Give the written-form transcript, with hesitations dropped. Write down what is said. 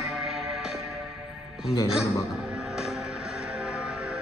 ห้องใหญ่นี่ระบัก